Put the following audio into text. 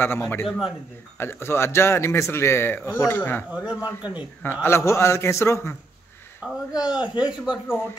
ಪ್ರಾರಂಭ ಮಾಡಿದ್ರು? ಮಾಡಿದ್ದೆ. ಸೊ ಅಜ್ಜ ನಿಮ್ಮ ಹೆಸರಲ್ಲಿ ಹೋಟ್ಲ್? ಅವರೇ ಮಾಡ್ಕೊಂಡಿದ್ದು. ಅಲ್ಲ, ಅದಕ್ಕೆ ಹೆಸರು? ಅವಾಗ ಶೇಷ ಭಟ್ರು.